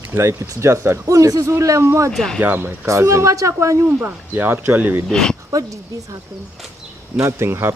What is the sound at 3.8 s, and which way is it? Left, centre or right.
Speech, right.